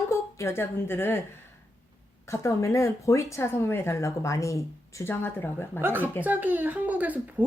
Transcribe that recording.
한국 여자분들은 갔다 오면은 보이차 선물해 달라고 많이 주장하더라고요. 맞아요? 이게. 갑자기 한국에서